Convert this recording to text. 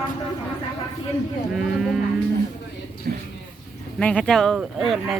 แม่นเขาเจ้าเอิ้นใน